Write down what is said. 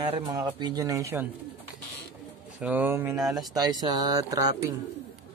Mga ka-Pigeon Nation. So, minalas tayo sa trapping.